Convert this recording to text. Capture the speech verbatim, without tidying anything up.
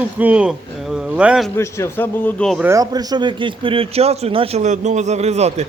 Лежбище, все було добре. Я прийшов якийсь період часу і почали одного загризати.